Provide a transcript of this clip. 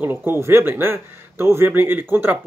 Colocou o Veblen, né? Então o Veblen ele contrapõe.